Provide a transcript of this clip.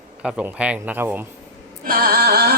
ค่าส่งแพงนะครับผม ตา